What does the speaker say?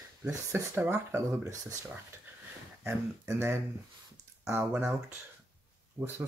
Bit of Sister Act, I love a bit of Sister Act. And then I went out with some